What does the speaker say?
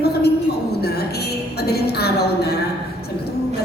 Kami nung mauna, eh, madaling araw na. Sabi ko,